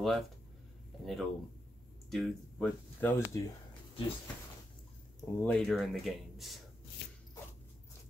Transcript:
Left, and it'll do what those do, just later in the games.